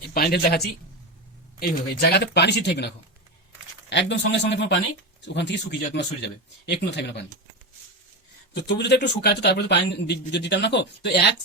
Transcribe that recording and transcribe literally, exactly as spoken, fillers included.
পানি ঢেলে দেখাচ্ছি, এই হলো, এই জায়গাতে পানি সিট থাকবে না, একদম সঙ্গে সঙ্গে তোমার পানি ওখান থেকে শুকিয়ে যাবে, তোমার সরে যাবে, একটু থাকবে না পানি। তো তবু যদি একটু শুকায়, তো তারপরে পানি যদি দিতাম না তো এক।